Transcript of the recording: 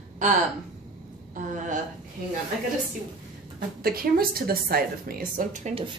Hang on, I gotta see. The camera's to the side of me, so I'm trying to